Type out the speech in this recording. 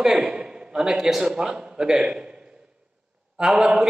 લગાવ્યું અને કેસર પણ લગાવ્યું. આ વાત પૂરી.